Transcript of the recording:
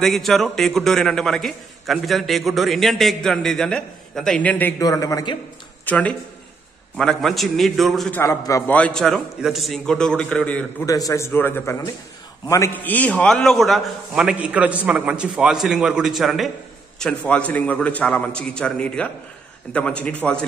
ఇచ్చారు. Take door ఏంటంటే మనకి కనిపించింది teak door, Indian teak అండి ఇది. అంటే ఇదంతా Indian teak door అంటే మనకి చూడండి, మనకు మంచి నీట్ డోర్ కూడా చాలా బాగా ఇచ్చారు. ఇది వచ్చేసి ఇంకో డోర్ కూడా ఇక్కడ 2 సైజ్ డోర్ అని చెప్పాను కండి. మనకి ఈ హాల్లో కూడా మనకి ఇక్కడ వచ్చేసి మనకి మంచి fall ceiling work కూడా ఇచ్చారండి. చూడండి, fall ceiling work కూడా చాలా మంచిగా ఇచ్చారు నీట్ గా. ఎంత మంచి neat fall ceiling.